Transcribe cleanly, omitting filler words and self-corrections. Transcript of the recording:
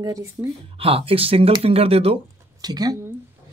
इसमें। हाँ, एक सिंगल फिंगर दे दो, ठीक है।